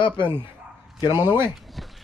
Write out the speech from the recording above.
Up and get them on the way.